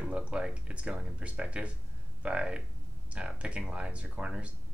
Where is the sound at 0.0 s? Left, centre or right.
Centre.